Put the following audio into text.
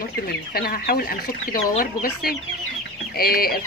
منه. فأنا هحاول امسكه كده واورجه بس.